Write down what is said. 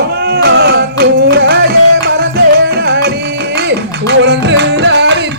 நான் ஊரையே மறந்தேன் அடி உழன்று.